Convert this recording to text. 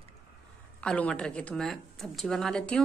आलू मटर की तो मैं सब्जी बना लेती हूँ।